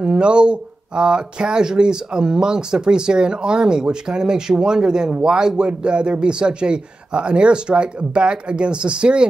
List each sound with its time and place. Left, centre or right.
0.0 s speech: right